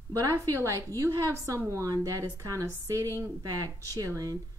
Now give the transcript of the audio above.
But I feel like you have someone that is kind of sitting back, chilling.